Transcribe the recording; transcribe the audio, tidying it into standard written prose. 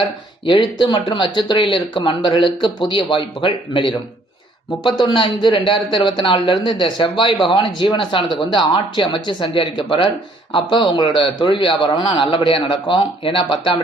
எழுத்து மற்றும் அச்சுத்துறையில் இருக்கும் அன்பர்களுக்கு புதிய வாய்ப்புகள் மிளிரும். 31/5/2024 இந்த செவ்வாய் பகவான் ஜீவனஸ்தானத்துக்கு வந்து ஆட்சி அமைச்சு சஞ்சரிக்க போகிறார். அப்போ உங்களோட தொழில் வியாபாரம்லாம் நல்லபடியாக நடக்கும். ஏன்னா 10ஆம்.